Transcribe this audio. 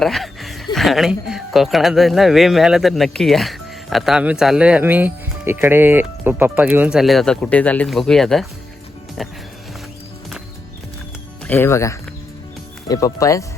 आणि कोकणात ना वेळ मिळाला तर नक्की या. आता आम्ही चाललोय, आम्ही इकडे पप्पा घेऊन चालले. आता कुठे चाललेत बघूया आता. हे बघा, हे पप्पा आहेत.